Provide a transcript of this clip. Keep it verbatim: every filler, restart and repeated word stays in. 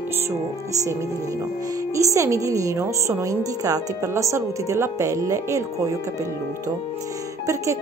Sui semi di lino. I semi di lino sono indicati per la salute della pelle e il cuoio capelluto, perché